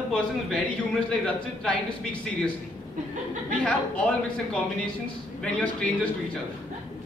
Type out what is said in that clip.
A person who's very humorous like Rachit trying to speak seriously. We have all mix and combinations when you're strangers to each other.